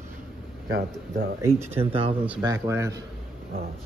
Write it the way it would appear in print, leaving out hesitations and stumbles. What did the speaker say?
Got the 8 to 10 thousandths backlash.